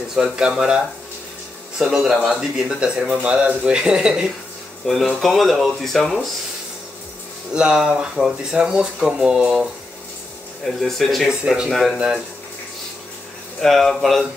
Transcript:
Sensual cámara, solo grabando y viéndote hacer mamadas, güey. Bueno, ¿cómo la bautizamos? La bautizamos como el desecho infernal. Para